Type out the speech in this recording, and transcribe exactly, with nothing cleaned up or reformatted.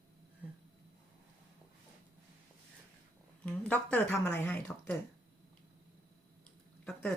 ด็อกเตอร์ทำอะไรให้ด็อกเตอร์ ด็อกเตอร์